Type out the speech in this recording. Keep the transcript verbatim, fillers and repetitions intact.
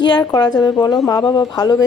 কি আর করা যাবে বলো, মা বাবা ভালোবেসে।